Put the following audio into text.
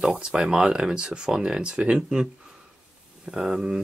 Auch zweimal, eins für vorne, eins für hinten.